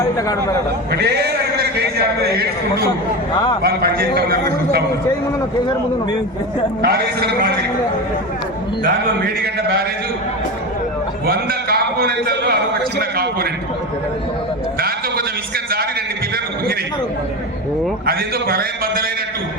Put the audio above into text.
ఒకటే రకంగా కేసీఆర్ మీద ఏడ్చుకుంటూ వాళ్ళు పనిచేస్తా ఉన్నారు, చూస్తా ఉన్నారు. కాళేశ్వరం ప్రాజెక్ట్, దానిలో మేడిగడ్డ బ్యారేజ్ 100 కాంపోనెంట్లలో అదొక చిన్న కాంపోనెంట్. దాంతో కొంచెం ఇసుక జారి రెండు పిల్లలు కుంగినాయి. అదేందో ప్రళయం బద్దలైనట్టు.